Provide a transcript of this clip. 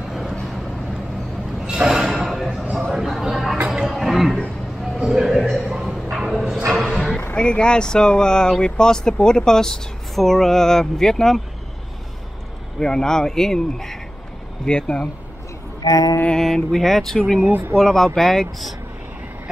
Okay guys, so we passed the border post for Vietnam. We are now in Vietnam, and we had to remove all of our bags.